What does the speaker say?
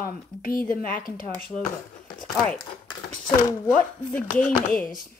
be the Macintosh logo. Alright, so what the game is.